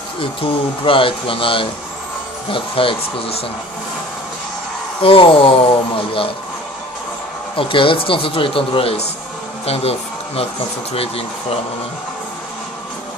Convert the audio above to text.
Too bright when I got high exposition. Oh my god. Okay, let's concentrate on the race. Kind of not concentrating for a moment.